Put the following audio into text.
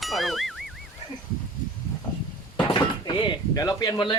มาดู นี่เดี๋ยวเราเปลี่ยนหมดเลย